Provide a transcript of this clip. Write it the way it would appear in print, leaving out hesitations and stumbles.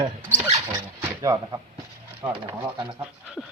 โอ้โหสุดยอดนะครับ ก็อย่าหัวเราะกันนะครับ